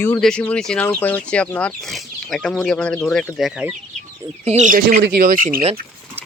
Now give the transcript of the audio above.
Pure দেশি মুরগি চেনার উপায় হচ্ছে আপনার একটা মুরগি আপনাদের ধরে একটু দেখাই। পিওর দেশি মুরগি কীভাবে চিনবেন?